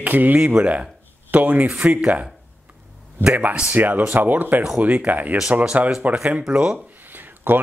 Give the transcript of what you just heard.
Equilibra, tonifica. Demasiado sabor perjudica. Y eso lo sabes, por ejemplo, con